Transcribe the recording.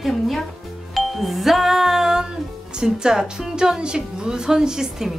아이템은요? 짠! 진짜 충전식 무선 시스템이에요.